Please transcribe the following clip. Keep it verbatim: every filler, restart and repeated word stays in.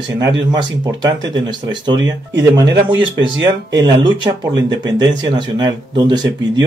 Escenarios más importantes de nuestra historia y de manera muy especial en la lucha por la independencia nacional, donde se pidió.